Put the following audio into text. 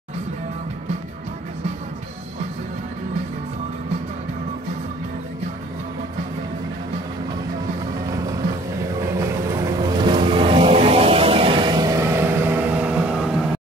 (no speech)